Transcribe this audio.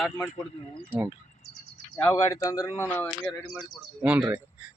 Start ಮಾಡಿ ಕೊಡ್ತೀವಿ ನಾವು. ಹ್ಞೂ ರೀ. ಯಾವ ಗಾಡಿ ತಂದ್ರೂ ನಾವು ಹಂಗೆ ರೆಡಿ ಮಾಡಿ ಕೊಡ್ತೀವಿ. ಹ್ಞೂ ರೀ.